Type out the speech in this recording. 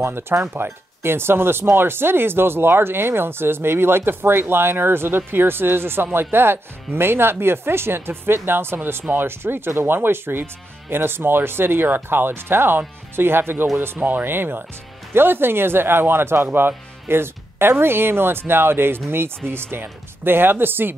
On the turnpike. In some of the smaller cities, those large ambulances, maybe like the Freightliners or the Pierces or something like that, may not be efficient to fit down some of the smaller streets or the one-way streets in a smaller city or a college town, so you have to go with a smaller ambulance. The other thing is that I want to talk about is every ambulance nowadays meets these standards. They have the seat